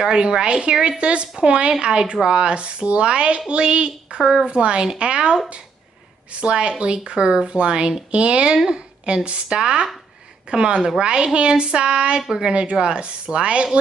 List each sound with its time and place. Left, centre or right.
0.0 s speech: centre
4.2 s a woman's voice: centre
4.5 s speech: right
6.4 s speech: right